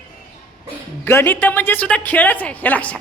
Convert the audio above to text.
गणित म्हणजे सुद्धा खेळच आहे, हे लक्षात.